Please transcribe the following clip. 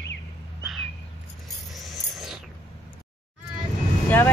Ya.